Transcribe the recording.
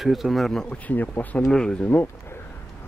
Все это, наверное, очень опасно для жизни. Но